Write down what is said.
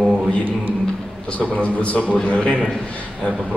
Поскольку у нас будет свободное время, попробуем.